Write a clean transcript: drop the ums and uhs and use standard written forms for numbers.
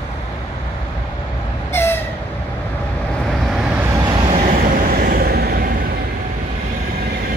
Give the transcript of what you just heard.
(no speech)